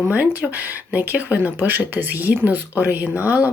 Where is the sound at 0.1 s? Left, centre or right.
Right.